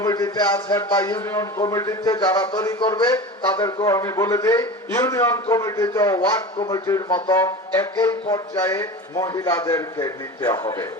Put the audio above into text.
কমিটিতে আছেন বা ইউনিয়ন কমিটিতে যারা তৈরি করবে তাদেরকেও আমি বলে দিই, ইউনিয়ন কমিটিতে ওয়ার্ড কমিটির মতো একই পর্যায়ে মহিলাদেরকে নিতে হবে।